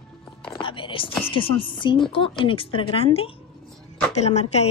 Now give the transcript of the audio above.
A ver, estos que son 5 en extra grande de la marca.